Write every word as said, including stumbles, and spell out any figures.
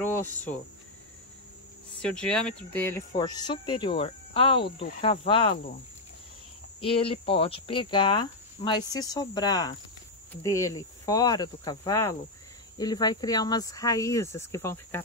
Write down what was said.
Grosso, se o diâmetro dele for superior ao do cavalo, ele pode pegar, mas se sobrar dele fora do cavalo, ele vai criar umas raízes que vão ficar.